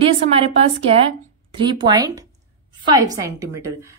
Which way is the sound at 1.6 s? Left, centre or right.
Centre.